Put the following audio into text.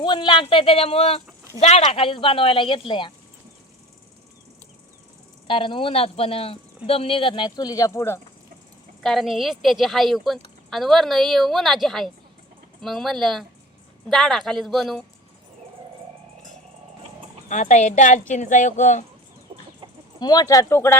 ऊन लागतंय त्याच्यामुळं झाडाखालीच बनवायला घेतलं या, कारण उन्हात पण दम निघत नाही चुलीच्या पुढं, कारण हे इस्त्याची हाय कोण आणि वरनं उन्हाची हाय. मग म्हणलं झाडाखालीच बनवू. आता हे दालचिनीचा एक मोठा तुकडा.